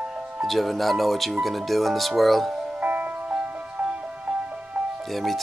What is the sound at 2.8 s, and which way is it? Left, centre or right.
Music, right.